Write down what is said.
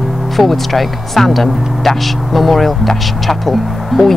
forward stroke Sandham dash memorial dash chapel, or